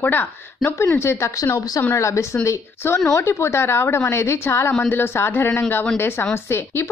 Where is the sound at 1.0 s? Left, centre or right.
Left.